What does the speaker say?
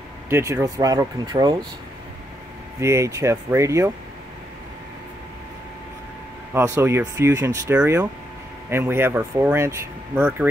Digital throttle controls, VHF radio, also your Fusion stereo, and we have our 4-inch Mercury.